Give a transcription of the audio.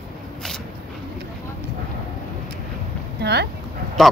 Huh?